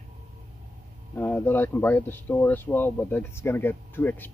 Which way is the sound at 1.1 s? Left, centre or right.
Centre.